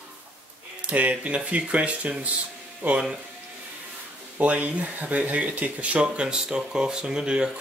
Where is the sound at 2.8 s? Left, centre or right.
Right.